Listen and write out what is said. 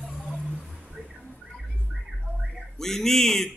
We need.